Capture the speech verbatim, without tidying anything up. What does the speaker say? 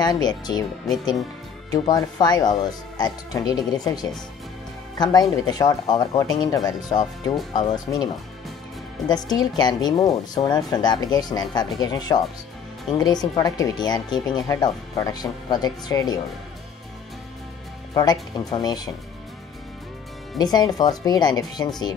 Can be achieved within two point five hours at twenty degrees Celsius, combined with a short overcoating intervals of two hours minimum. The steel can be moved sooner from the application and fabrication shops, increasing productivity and keeping ahead of production project schedule. Product information. Designed for speed and efficiency.